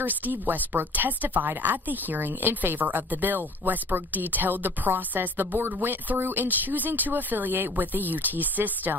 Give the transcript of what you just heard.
Steve Westbrook testified at the hearing in favor of the bill. Westbrook detailed the process the board went through in choosing to affiliate with the UT system.